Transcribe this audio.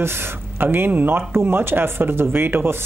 Again, not too much as far as the weight of a